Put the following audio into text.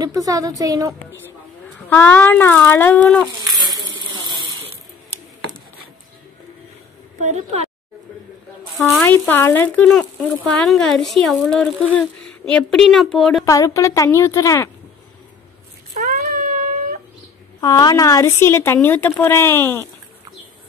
பருப்பு சாதம் செய்யணும். நான் அளவணும் பருப்பு. இப்போ அழகணும். இங்க பாருங்க, அரிசி அவ்வளோ இருக்குது. எப்படி நான் போடு? பருப்புல தண்ணி ஊத்துறேன். நான் அரிசியில தண்ணி ஊத்த போறேன்.